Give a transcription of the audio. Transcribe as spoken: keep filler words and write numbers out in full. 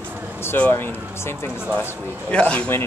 So, I mean, same thing as last week. Yeah. O T win.